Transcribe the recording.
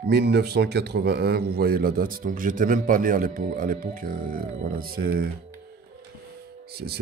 1981, vous voyez la date. Donc j'étais même pas né à l'époque. Voilà, c'est.